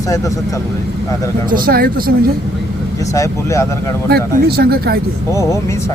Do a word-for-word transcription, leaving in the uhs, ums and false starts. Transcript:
आहे तसंच चालू आहे आधार कार्ड. जसं आहे तसं म्हणजे? जे साहेब बोलले आधार कार्डवर जाणार नाही, तुम्ही सांगा काय ते. हो हो मी.